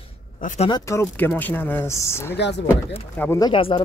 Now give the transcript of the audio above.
Avtomat korobka mashinamiz. Buni gazi bor aka. Ha, bunda gazlari.